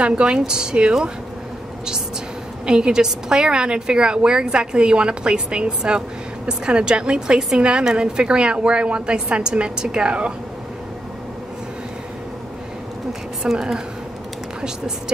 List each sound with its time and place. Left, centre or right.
0.0 s a woman's voice: centre
2.6 s a woman's voice: centre
13.4 s a woman's voice: centre